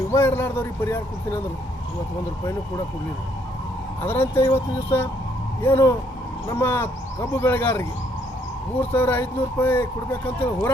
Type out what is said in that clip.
ವಿಮಾ ಇರಲಾರ್ದವ್ರಿಗೆ ಪರಿಹಾರ ಕೊಡ್ತೀನಿ ಅಂದರು. ಇವತ್ತು 1 ರೂಪಾಯಿನೂ ಕೂಡ ಕೊಡಲಿಲ್ಲ. ಅದರಂತೆ ಇವತ್ತಿನ ದಿವಸ ಏನು ನಮ್ಮ ಕಬ್ಬು ಬೆಳೆಗಾರರಿಗೆ 3,500 ರೂಪಾಯಿ ಕೊಡಬೇಕಂತೇಳಿ ಹೋರಾಟ.